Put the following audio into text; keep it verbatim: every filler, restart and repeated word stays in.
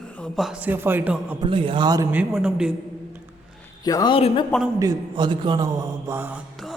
அப்பா சேஃப் ஆகிட்டோம் அப்படிலாம் யாருமே பண்ண முடியாது, யாருமே பண்ண முடியாது. அதுக்கான.